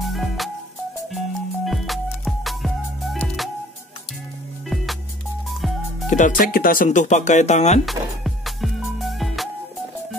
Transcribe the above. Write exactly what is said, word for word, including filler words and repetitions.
Kita cek, kita sentuh pakai tangan.